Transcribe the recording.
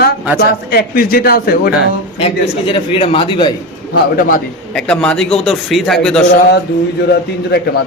আচ্ছা। প্লাস এক পিস যেটা আছে ওটা। হ্যাঁ, এক পিস কি যেটা ফ্রি, এটা মাদি ভাই? হ্যাঁ, ওটা মাদি। একটা মাদি কবুতর ফ্রি থাকবে দর্শক। দুই জোড়া, তিন জোড়া, একটা মাদি।